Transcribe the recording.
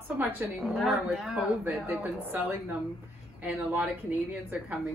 So much anymore with COVID. No. They've been selling them, and a lot of Canadians are coming.